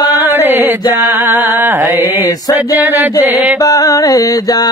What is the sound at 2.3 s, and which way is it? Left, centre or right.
Mantra, left.